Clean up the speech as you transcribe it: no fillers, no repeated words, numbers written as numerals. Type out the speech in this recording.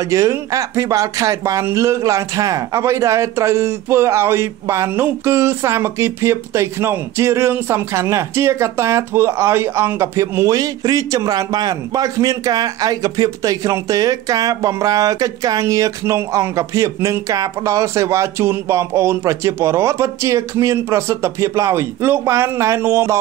យើងអភិបាលខេត្តបានលើកឡើងថាអ្វីដែលត្រូវធ្វើឲ្យបាននោះគឺសាមគ្គីភាពផ្ទៃក្នុងជារឿងសំខាន់ណាស់ជាកត្តាធ្វើឲ្យអង្គភាពមួយរីកចម្រើនបានបើគ្មានការឯកភាពផ្ទៃក្នុងទេការបម្រើកិច្ចការងារក្នុងអង្គភាពនិងការផ្ដល់សេវាជូនបងប្អូនប្រជាពលរដ្ឋពិតជាគ្មានប្រសិទ្ធភាពឡើយ។ លោកបានណែនាំដ